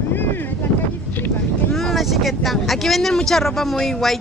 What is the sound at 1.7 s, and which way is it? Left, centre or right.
Speech, centre.